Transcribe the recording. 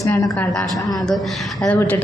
കടാക്ഷം അത് വിട്ടിട്ട്.